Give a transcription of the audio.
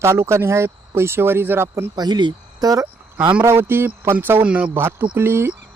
तालुकानिहाय पैसेवारी जर आपण पाहिली तर अमरावती 55, भातुकली.